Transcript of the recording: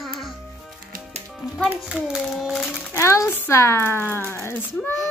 Punching. Elsa. Smile.